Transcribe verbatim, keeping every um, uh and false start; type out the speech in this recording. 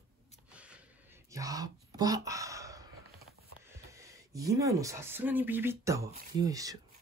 やっば。今のさすがにビビったわ。よいしょ。